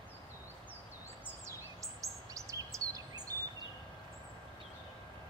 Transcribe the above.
(no speech)